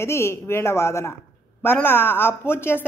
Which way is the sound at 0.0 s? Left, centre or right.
Left.